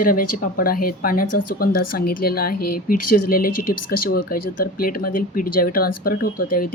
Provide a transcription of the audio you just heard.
रव्याचे पापड आहेत. पाण्याचा अचूक अंदाज सांगितलेला आहे. पीठ शिजलेल्याची टिप्स कशी ओळखायचे, तर प्लेटमधील पीठ ज्यावेळी ट्रान्सपरंट होतं त्यावेळी.